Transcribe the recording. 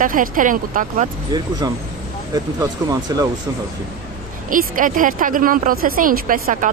Հերթեր են կուտակված։ 2 ժամ։ Այդ ընթացքում անցել է 80 հոգի։ Իսկ այդ հերթագրման պրոցեսը ինչպես է։